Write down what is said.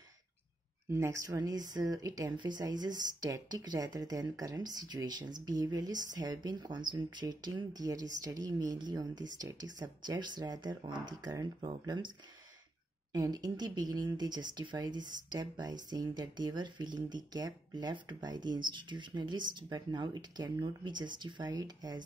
Next one is it emphasizes static rather than current situations. Behavioralists have been concentrating their study mainly on the static subjects rather on the current problems. And in the beginning, they justify this step by saying that they were filling the gap left by the institutionalists, but now it cannot be justified as